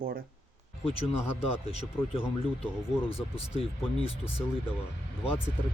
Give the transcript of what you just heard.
Хочу нагадати, що протягом лютого ворог запустив по місту Селидове 20